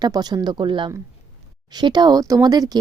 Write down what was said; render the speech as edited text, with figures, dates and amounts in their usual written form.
পছন্দ করলাম, সেটাও তোমাদেরকে।